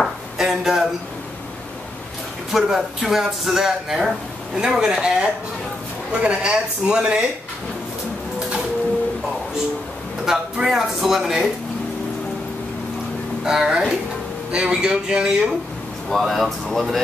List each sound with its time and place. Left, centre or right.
0.4 s a sound: centre
2.5 s speech: centre
10.2 s speech: centre
13.4 s speech: centre
16.1 s speech: centre